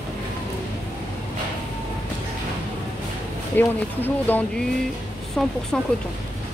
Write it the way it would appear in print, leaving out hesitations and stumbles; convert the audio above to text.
Et on est toujours dans du 100% coton.